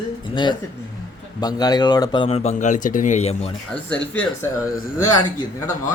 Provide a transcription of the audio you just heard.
ഇന്ന് ബംഗാളികളോടൊപ്പം നമ്മൾ ബംഗാളി ചട്ടിനി കഴിക്കാൻ പോവാണ്. അത് സെൽഫി ഇത് കാണിക്കും നിങ്ങളുടെ.